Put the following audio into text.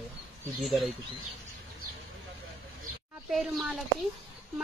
ఈ బీద రైతుకు. నా పేరు మాలతి.